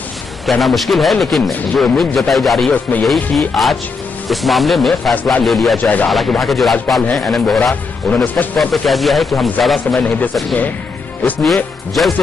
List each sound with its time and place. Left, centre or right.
0.5 s a man's voice: centre
5.8 s speech: left
6.0 s a man's voice: centre
9.9 s speech: centre
11.4 s a man's voice: centre